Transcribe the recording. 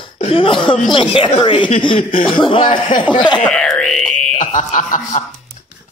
Get off. Larry! Larry!